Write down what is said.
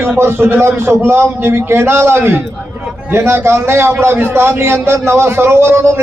ઉપર સુજલામ સુફલામ જેવી કેનાલ આવી, જેના કારણે આપણા વિસ્તારની અંદર નવા સરોવરોનું.